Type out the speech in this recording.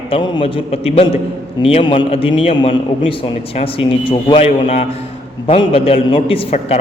તરુણ મજૂર પ્રતિબંધ નિયમન અધિનિયમન 1986ની જોગવાઈઓના ભંગ બદલ નોટિસ ફટકારવામાં.